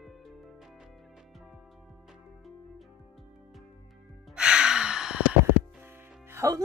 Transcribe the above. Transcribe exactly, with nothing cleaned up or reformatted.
How